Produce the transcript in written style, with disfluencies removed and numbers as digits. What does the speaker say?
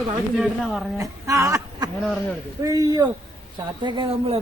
ചേട്ടനാ പറഞ്ഞ, അങ്ങനെ പറഞ്ഞു കൊടുത്തു. അയ്യോ, ഷർട്ടൊക്കെ നമ്മൾ.